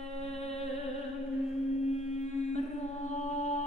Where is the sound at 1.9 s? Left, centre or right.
Centre.